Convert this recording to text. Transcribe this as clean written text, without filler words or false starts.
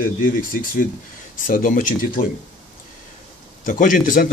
DivX, Xvid sa domaćim titlovima. Takođe, interesantna